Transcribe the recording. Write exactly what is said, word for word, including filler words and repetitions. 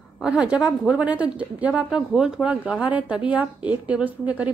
और हाँ, जब आप घोल बनाएं तो जब आपका घोल थोड़ा गाढ़ा रहे तभी आप एक टेबल स्पून के करीब।